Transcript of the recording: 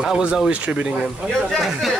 I was always tributing him.